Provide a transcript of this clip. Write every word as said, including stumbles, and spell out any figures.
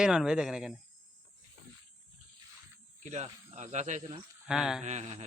এই নয়ন ভাই, দেখেন এখানে। কিরা গাছ আছে না? হ্যাঁ। হ্যাঁ হ্যাঁ হ্যাঁ।